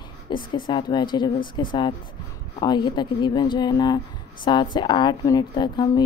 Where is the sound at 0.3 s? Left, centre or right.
Centre.